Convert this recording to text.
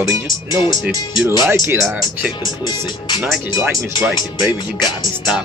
And you know it if you like it, I check the pussy. Nike, lightning striking, baby, you got me stopping.